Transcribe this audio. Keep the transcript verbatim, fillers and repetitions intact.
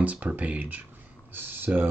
Per page. So.